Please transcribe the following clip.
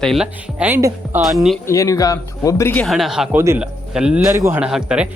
ಇಲ್ಲ. ಆ್ಯಂಡ್ ಏನೀಗ ಒಬ್ಬರಿಗೆ ಹಣ ಹಾಕೋದಿಲ್ಲ, ಎಲ್ಲರಿಗೂ ಹಣ ಹಾಕ್ತಾರೆ.